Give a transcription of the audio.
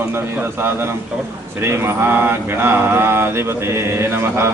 సాధనం శ్రీ మహాగణాధిపతే నమః.